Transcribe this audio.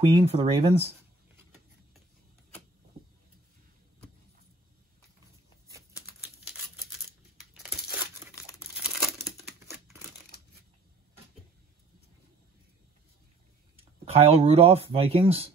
Queen for the Ravens. Kyle Rudolph, Vikings.